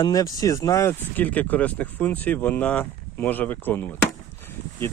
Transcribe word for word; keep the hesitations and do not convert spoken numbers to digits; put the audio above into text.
Не всі знають, скільки корисних функцій вона може виконувати. І